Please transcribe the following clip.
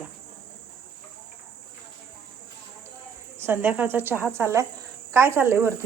संध्याकाळचा चहा चाललाय. काय चाललंय वरती?